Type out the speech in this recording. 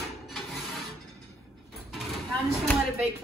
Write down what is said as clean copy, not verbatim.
Now I'm just gonna let it bake.